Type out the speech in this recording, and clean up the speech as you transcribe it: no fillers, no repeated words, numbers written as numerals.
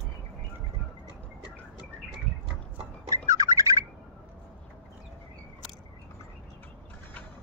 (no speech)